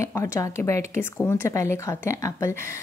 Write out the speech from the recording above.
और जाके बैठ के सुकून से पहले खाते हैं एप्पल।